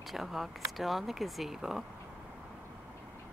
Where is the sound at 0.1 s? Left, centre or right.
Centre.